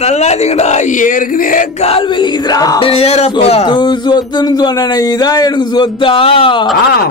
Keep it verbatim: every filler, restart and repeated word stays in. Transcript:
தள்ளாதீங்கடா, ஏற்கனவே கால் வலிக்குதுடா. சொத்து சொத்துன்னு சொன்னேனே, இதான் எனக்கு சொத்தா?